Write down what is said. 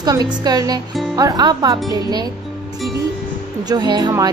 इसको मिक्स कर लें और अब आप ले लें 3 जो है हमारी।